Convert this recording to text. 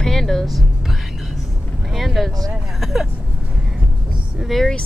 Pandas. Pandas. Pandas. Very.